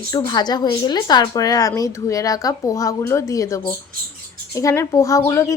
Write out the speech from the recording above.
একটু ভাজা হয়ে গেলে তারপরে আমি ধুয়ে রাখা পোহাগুলো দিয়ে দেবো। এখানের পোহাগুলো।